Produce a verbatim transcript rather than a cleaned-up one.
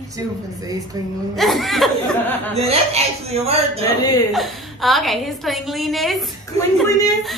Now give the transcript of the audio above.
She was gonna say his cleanliness. Yeah, that's actually a word though. That is. Okay, his cleanliness. Cleanliness.